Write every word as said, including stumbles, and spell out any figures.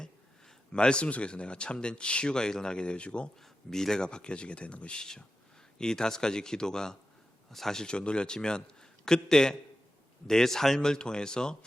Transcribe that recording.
말씀 속에서 내가 참된 치유가 일어나게 되어지고 미래가 바뀌어지게 되는 것이죠. 이 다섯 가지 기도가 사실적으로 누려지면 그때 내 삶을 통해서.